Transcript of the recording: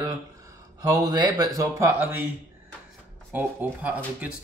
Little hole there, but it's all part of the good stuff.